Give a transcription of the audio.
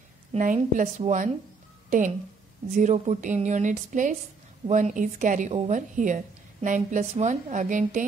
9 plus 1, 10. 0 put in units place, 1 is carry over here. 9 plus 1 again 10.